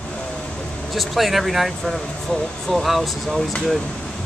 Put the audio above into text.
Just playing every night in front of a full house is always good.